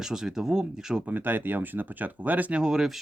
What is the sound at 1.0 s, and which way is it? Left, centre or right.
Speech, right.